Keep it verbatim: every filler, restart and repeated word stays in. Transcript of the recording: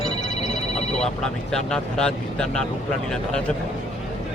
આમ તો આપણા વિસ્તારના, થરાદ વિસ્તારના લોકલાડીના ધારાસભ્ય.